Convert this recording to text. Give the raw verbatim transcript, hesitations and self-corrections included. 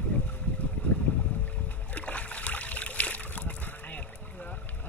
Air.